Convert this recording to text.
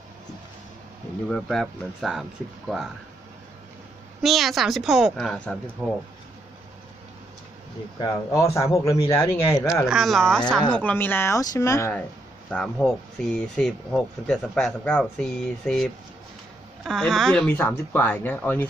เห็นอยู่แป๊บๆเหมือน30กว่า เนี่ย36 36 29อ๋อ36เรามีแล้วนี่ไงเห็นป่ะเรามี อ่ะเหรอ36เรามีแล้วใช่ไหม ใช่36 40 6 37 38 39 40 อ่า เอ้ยเมื่อกี้เรามี30กว่าอีกนะอ๋อนี่